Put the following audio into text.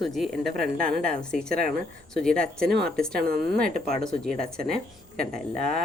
സുജി എന്റെ ഫ്രണ്ടാണ്, ഡാൻസ് ടീച്ചറാണ്. സുജിയുടെ അച്ഛനും ആർട്ടിസ്റ്റാണ്, നന്നായിട്ട് പാടും സുജിയുടെ അച്ഛനെ. കണ്ട എല്ലാ